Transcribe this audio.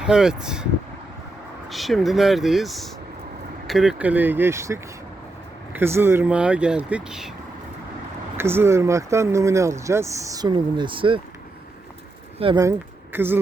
Evet. Şimdi neredeyiz? Kırıkkale'ye geçtik. Kızılırmak'a geldik. Kızılırmak'tan numune alacağız. Su numunesi. Hemen Kızıl.